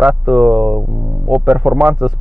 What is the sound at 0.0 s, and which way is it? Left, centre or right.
Speech, centre.